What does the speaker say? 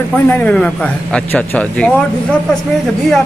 8.9 mm आपका है। अच्छा अच्छा जी। और दूसरा आपका इसमें जब भी आप